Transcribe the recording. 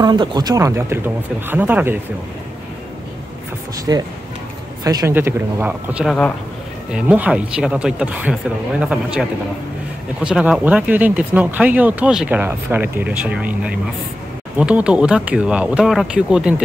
蘭だ、胡蝶蘭でやってると思うんですけど、花だらけですよ。さあ、そして最初に出てくるのがこちらが、モハ1型といったと思いますけど、ごめんなさい、間違ってたら。こちらが小田急電鉄の開業当時から使われている車両になります。もともと小田急は小田原急行電鉄。